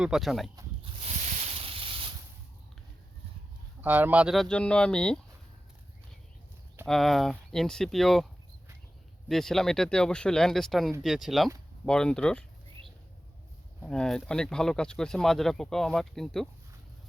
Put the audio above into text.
পচা নাই। আর মাজরার জন্য আমি এনসিপিও দিয়েছিলাম, এটাতে অবশ্যই ল্যান্ড স্টার দিয়েছিলাম বরেন্দ্রর, অনেক ভালো কাজ করেছে। মাজরা পোকাও আমার কিন্তু